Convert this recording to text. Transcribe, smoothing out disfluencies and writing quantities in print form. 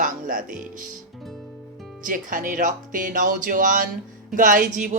বাংলাদেশ, যেখানে রক্তে নওজোয়ান গায়ে জীবন।